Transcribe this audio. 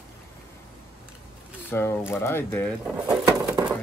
So what I did, I